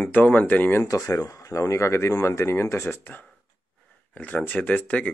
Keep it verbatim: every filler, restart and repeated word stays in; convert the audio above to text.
Todo mantenimiento cero. La única que tiene un mantenimiento es esta. El tranchete este que